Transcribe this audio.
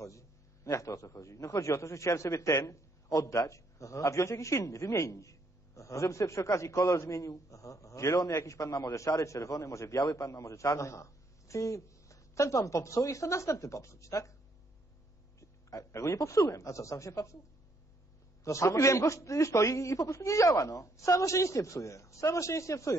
Chodzi? No jak to o co chodzi? No chodzi o to, że chciałem sobie ten oddać, a wziąć jakiś inny, wymienić. Może bym sobie przy okazji kolor zmienił. Zielony jakiś pan ma, może szary, czerwony, może biały pan ma, może czarny. Aha. Czyli ten pan popsuł i chce następny popsuć, tak? A ja go nie popsułem. A co, sam się popsuł? No samo się, Kupiłem go, stoi i po prostu nie działa, no. Samo się nic nie psuje. Samo się nic nie psuje.